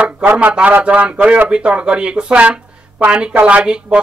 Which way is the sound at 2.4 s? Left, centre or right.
Right.